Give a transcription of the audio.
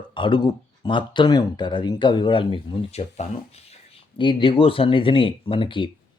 అడుగు మాత్రమే ఉంటారు. అది ఇంకా వివరాలు మీకు ముందు చెప్తాను. ఈ దిగువ సన్నిధిని మనకి.